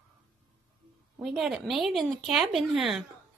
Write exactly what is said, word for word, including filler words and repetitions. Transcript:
We got it made in the cabin, huh?